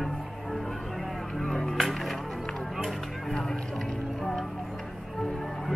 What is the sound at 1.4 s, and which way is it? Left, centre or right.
Music, centre.